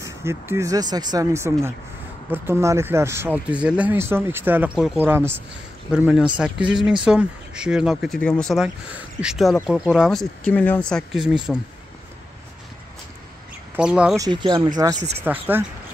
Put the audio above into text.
780 ming so'mdan. Bir tonnaliklar 650 ming so'm, ikkitalik qo'y qo'ramiz 1 million 800 ming so'm. Shu yerdan olib ketadigan bo'lsalar, uchtalik qo'y qo'ramiz 2 million 800 ming so'm. Pollari o'sha 2,5 российский taxta.